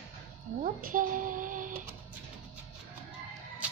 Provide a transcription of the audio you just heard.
Okay.